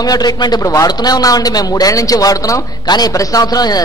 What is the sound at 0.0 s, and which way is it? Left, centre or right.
A man's voice, left.